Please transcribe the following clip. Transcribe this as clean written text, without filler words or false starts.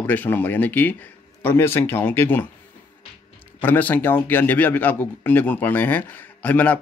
Rational number, यानी कि प्रमेय संख्याओं के गुण। प्रमेय संख्याओं के अन्य भी अभी आपको अन्य गुण पढ़ने हैं। अभी मैंने।